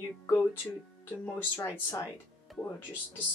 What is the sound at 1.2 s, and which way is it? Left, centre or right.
Speech, left.